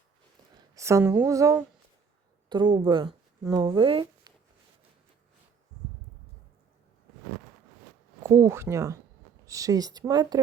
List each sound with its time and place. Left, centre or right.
0.8 s speech: centre
8.2 s speech: centre